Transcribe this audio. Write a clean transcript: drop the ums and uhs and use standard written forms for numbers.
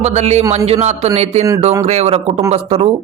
ಸಂದರ್ಭದಲ್ಲಿ ಮಂಜುನಾಥ್ ನಿತಿನ್ ಡೋಂಗ್ರೆ ಅವರ ಕುಟುಂಬಸ್ಥರು,